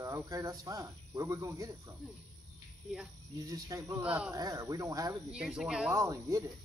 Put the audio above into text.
Okay, that's fine. Where we gonna get it from? Yeah. You just can't pull it out the air. We don't have it. You can't go in the wild and get it.